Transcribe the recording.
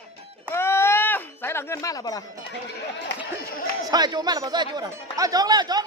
เออ ใส่ละเงินมาแล้วบ่ล่ะ ซอยจุมาแล้วบ่ ซอยจุน่ะ เอา จกแล้ว จกแ